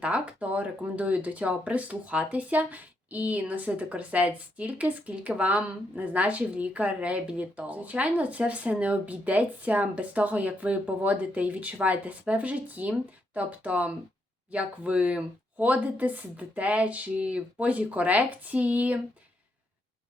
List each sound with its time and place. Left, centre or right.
0.0 s speech: right